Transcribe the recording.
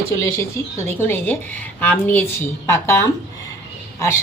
চলে এসেছি। তো দেখুন, এই যে আম নিয়েছি, পাকা আম, আর